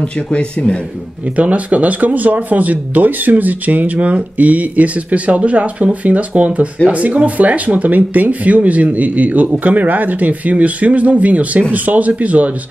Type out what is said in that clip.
Tinha conhecimento. Então nós ficamos órfãos de dois filmes de Changeman e esse especial do Jaspion no fim das contas. Assim como o Flashman também tem filmes e o Kamen Rider tem filme, e os filmes não vinham, sempre só os episódios.